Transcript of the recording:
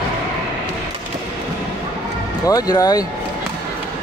Chodź, Raj.